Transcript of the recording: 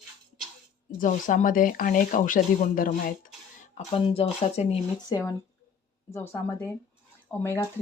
जवसामध्ये अनेक औषधी गुणधर्म आहेत. आपण जवसाचे नियमित सेवन, जवसामध्ये ओमेगा 3.